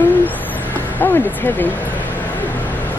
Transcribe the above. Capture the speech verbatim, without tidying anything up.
Oh, and it's heavy.